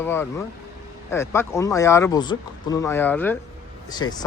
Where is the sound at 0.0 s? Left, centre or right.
Centre.